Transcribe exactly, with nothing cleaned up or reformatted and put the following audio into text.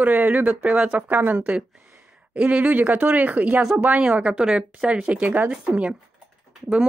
Любят плеваться в комменты. Или люди, которых я забанила, которые писали всякие гадости мне. Вы